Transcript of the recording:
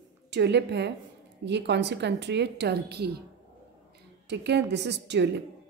Tulip है, ये कौन सी कंट्री है? टर्की, ठीक है, this is tulip.